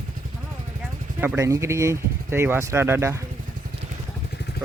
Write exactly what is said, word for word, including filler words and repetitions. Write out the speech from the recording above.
આપણે નીકળી ગઈ. જય વાસરા દાદા.